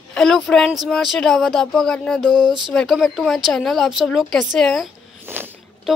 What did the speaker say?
Hello friends, मैं हर्षित रावत, आपका अपना दोस्त। Welcome back to my channel. आप सब लोग कैसे हैं? तो